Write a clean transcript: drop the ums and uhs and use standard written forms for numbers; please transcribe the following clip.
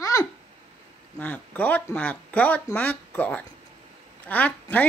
My God, my God, my God. I thank.